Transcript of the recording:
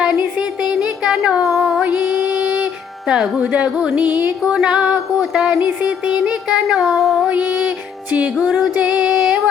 తనిసి తినికనోయి, తగుదగు నీకు నాకు తనిసి తినికనోయి, చిగురు.